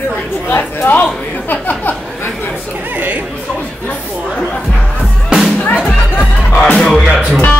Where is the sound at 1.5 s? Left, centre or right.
Left.